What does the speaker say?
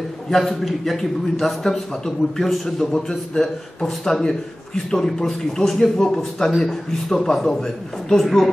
Jakie były następstwa? To były pierwsze nowoczesne powstanie w historii polskiej. To już nie było powstanie listopadowe. To już było